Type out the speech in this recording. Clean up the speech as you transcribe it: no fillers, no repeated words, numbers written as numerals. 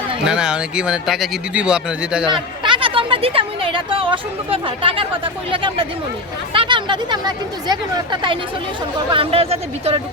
না না, মানে কি, মানে টাকা কি দিয়ে দিব আপনার যে টাকা? টাকা তো আমরা দিতামই না, এটা তো অসম্ভব ব্যাপার। টাকার কথা কইলে কি আমরা দিমনি? টাকা আমরা দিতাম না, কিন্তু যে কোনো একটা তাইনি সলিউশন করবো, আমরা যাতে ভিতরে।